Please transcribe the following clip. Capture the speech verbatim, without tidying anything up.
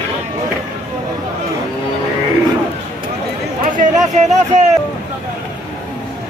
আসেন আসেন আসেন।